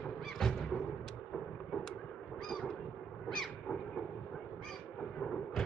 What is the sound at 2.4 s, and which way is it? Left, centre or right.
Honk, centre.